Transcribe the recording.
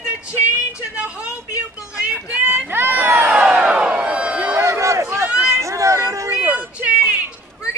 The change and the hope you believed in? No! Time for a real change. We're